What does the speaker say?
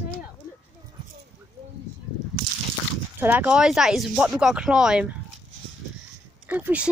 So that, guys, that is what we've got to climb. Every